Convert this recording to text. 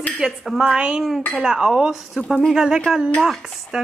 Sieht jetzt mein Teller aus. Super mega lecker Lachs. Dann